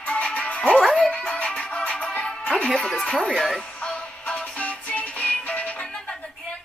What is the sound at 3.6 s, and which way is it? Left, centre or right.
Music, left.